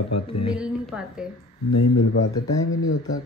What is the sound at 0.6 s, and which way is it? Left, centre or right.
Speech, centre.